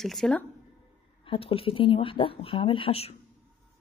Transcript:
سلسلة، هدخل في تاني واحدة وهعمل حشو.